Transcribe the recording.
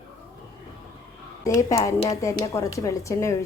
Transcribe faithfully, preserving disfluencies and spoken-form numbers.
ഇതേ പാനിനകത്ത് തന്നെ കുറച്ച് വെളിച്ചെണ്ണ ഒഴിച്ച്.